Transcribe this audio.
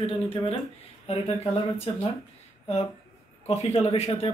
এটা নিতে পারেন। আর এটার কালার হচ্ছে আপনার কফি কালারের সাথে।